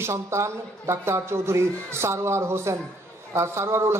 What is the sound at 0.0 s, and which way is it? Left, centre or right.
A man's voice, right.